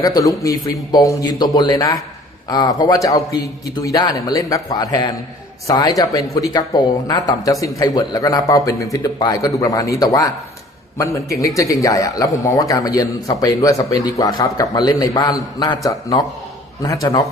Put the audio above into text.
ก็ตัวลุกมีฟริมปงยืนตัวบนเลยนะเพราะว่าจะเอากิตุยด้าเนี่ยมาเล่นแบ็คขวาแทน ซ้ายจะเป็นโคดี้กักโป หน้าต่ำจัสตินไคเวิร์ดแล้วก็หน้าเป้าเป็นเมมฟิสเดอปายก็ดูประมาณนี้แต่ว่า มันเหมือนเก่งเล็กเจอเก่งใหญ่อะแล้วผมมองว่าการมาเยือนสเปนด้วยสเปนดีกว่าครับ กลับมาเล่นในบ้านน่าจะน็อกน่าจะน็อก